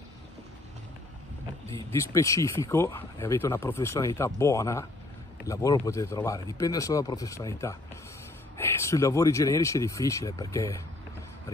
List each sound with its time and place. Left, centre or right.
2.0 s speech: centre